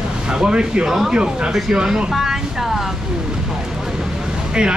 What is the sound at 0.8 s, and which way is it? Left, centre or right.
Speech, centre.